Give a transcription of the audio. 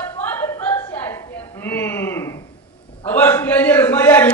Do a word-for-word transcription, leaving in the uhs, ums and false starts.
Плакать от счастья. М-м-м. А ваш миллионер из Майами.